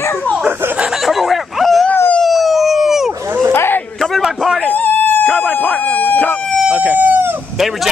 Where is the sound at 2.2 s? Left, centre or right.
Centre.